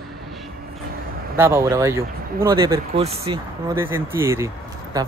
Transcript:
Da paura, voglio. Uno dei percorsi, uno dei sentieri, tra